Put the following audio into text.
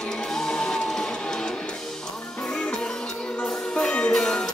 I'm bleeding, I'm fading.